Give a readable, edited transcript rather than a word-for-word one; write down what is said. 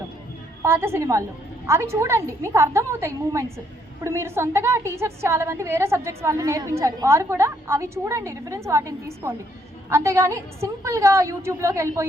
పాత సినిమాల్లో అవి చూడండి, మీకు అర్థమవుతాయి మూమెంట్స్. ఇప్పుడు మీరు సొంతగా టీచర్స్ చాలా మంది వేరే సబ్జెక్ట్స్ వాళ్ళు నేర్పించారు, వారు కూడా అవి చూడండి, రిఫరెన్స్ వాటిని తీసుకోండి. అంతేగాని సింపుల్గా యూట్యూబ్లోకి వెళ్ళిపోయి.